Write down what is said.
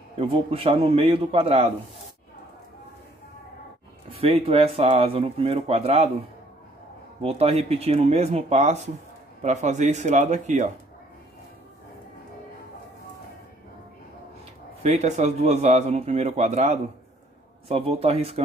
Eu vou puxar no meio do quadrado. Feito essa asa no primeiro quadrado, vou estar repetindo o mesmo passo para fazer esse lado aqui, ó. Feito essas duas asas no primeiro quadrado, só vou estar riscando.